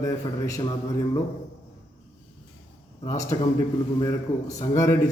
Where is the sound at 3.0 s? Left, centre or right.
Centre.